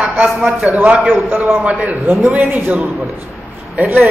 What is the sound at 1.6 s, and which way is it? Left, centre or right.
A man's voice, right.